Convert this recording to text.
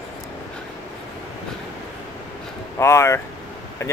R.